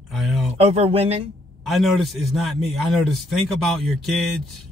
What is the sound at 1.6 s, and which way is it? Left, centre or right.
A man's voice, centre.